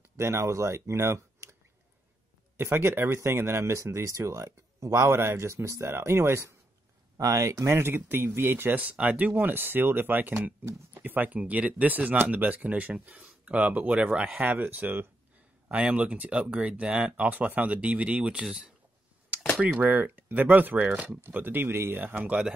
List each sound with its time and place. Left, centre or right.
0.2 s speech: right
7.2 s speech: right